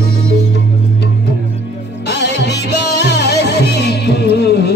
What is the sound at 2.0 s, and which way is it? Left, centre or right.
Music, left.